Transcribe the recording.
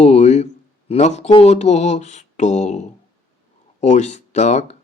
Навколо твого столу. Ось так.